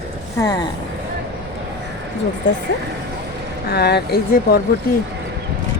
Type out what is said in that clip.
হ্যাঁ, জ্বলতেছে। আর এই যে বরবটি।